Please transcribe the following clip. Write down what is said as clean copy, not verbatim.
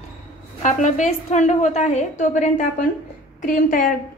आपला बेस थंड होत आहे तोपर्यंत आपण क्रीम तयार.